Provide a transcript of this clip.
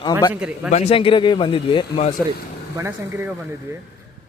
ಬನಶಂಕರಿಗೆ ಬಂದಿದ್ವಿ, ಸಾರಿ, ಬನಶಂಕರಿಗೆ ಬಂದಿದ್ವಿ.